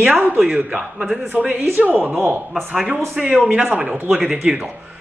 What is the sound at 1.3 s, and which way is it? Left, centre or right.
Speech, right.